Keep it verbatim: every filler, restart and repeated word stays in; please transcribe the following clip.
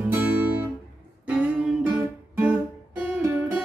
(no speech)